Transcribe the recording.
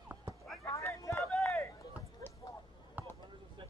That's it, Tommy!